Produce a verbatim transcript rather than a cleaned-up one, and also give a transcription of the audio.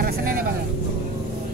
Senen ya, Bang ya?